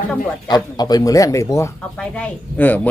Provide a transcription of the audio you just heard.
ตำรวจจับ เอาไปมือแรงได้บ่ เอาไปได้ เออ